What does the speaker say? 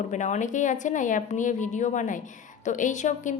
করবে না। অনেকেই আছে না অ্যাপ নিয়ে ভিডিও বানায়, তো এইসব কিন্তু।